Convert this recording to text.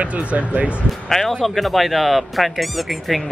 Went to the same place. And also I'm gonna buy the pancake looking thing.